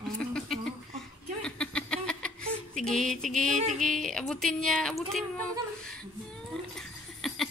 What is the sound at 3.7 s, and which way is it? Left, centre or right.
A woman's voice, centre.